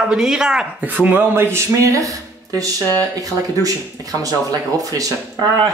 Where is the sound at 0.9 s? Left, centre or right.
Right.